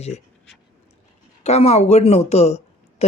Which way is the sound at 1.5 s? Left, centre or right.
Left.